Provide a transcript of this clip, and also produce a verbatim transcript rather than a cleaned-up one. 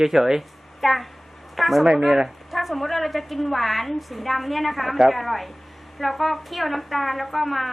เฉย จ้ะถ้า ไม่ สมมติ ไม่มีอะไร ถ้าสมมติว่าเราจะกินหวานสีดำเนี่ยนะคะ มัน ครับ จะอร่อย เราก็เคี่ยวน้ำตาลแล้วก็มา